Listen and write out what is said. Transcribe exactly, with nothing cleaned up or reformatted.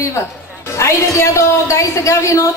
Айде, дядо, дай сега виното.